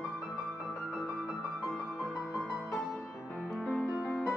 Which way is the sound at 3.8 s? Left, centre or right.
Right.